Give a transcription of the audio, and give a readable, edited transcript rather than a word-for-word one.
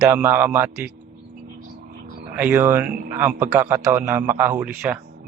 Mga kamatik, ayun ang pagkakataon na makahuli siya.